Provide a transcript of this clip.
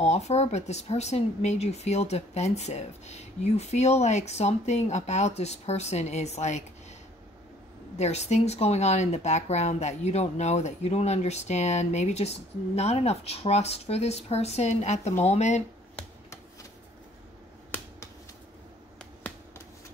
Offer, but this person made you feel defensive. You feel like something about this person is like there's things going on in the background that you don't know, that you don't understand. Maybe just not enough trust for this person at the moment.